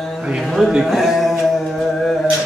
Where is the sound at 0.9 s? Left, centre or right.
Centre.